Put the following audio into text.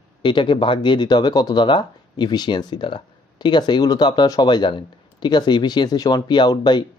এটাকে ভাগ দিয়ে দিতে হবে কত দ্বারা? ইফিসিয়েন্সি দ্বারা, ঠিক আছে? এগুলো তো আপনারা সবাই জানেন, ঠিক আছে? ইফিসিয়েন্সি সমান P out by